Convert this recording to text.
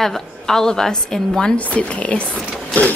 Have all of us in one suitcase.